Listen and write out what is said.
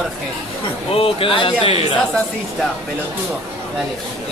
Jorge. Oh, qué delantera. Alias quizás asista, pelotudo. Dale.